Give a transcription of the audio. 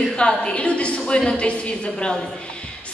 Хати, і люди з собою на той світ забрали.